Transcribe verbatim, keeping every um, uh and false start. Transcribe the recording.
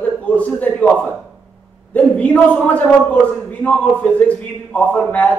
The courses that you offer. Then we know so much about courses, we know about physics, we offer math.